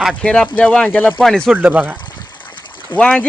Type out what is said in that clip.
अखेर आपल्या वांग्याला पाणी सोडलं बघा. वांगी.